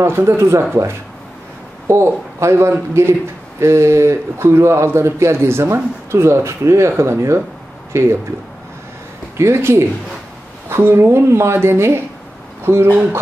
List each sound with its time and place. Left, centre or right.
0.0 s speech: right
1.9 s speech: right
9.4 s speech: right
12.9 s speech: right